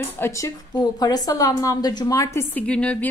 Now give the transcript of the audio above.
Açık. Bu parasal anlamda cumartesi günü bir